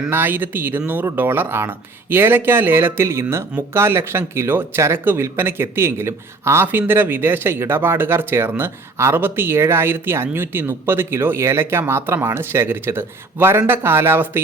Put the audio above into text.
$8,200 ആണ്. ഏലക്ക ലേലത്തിൽ ഇന്ന് 3.75 ലക്ഷം കിലോ ചരക്ക് വിൽപ്പനയ്ക്കെത്തിയെങ്കിലും ആഭ്യന്തര വിദേശ ഇടപാടുകാർ ചേർന്ന് 67,530 കിലോ ഏലക്ക മാത്രമാണ് ശേഖരിച്ചത്. വരണ്ട കാലാവസ്ഥ.